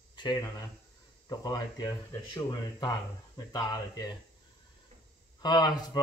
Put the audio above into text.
Tsheb no na, rau qhov hais tias daim shuj no nws tag lawm, nws tas lawm ces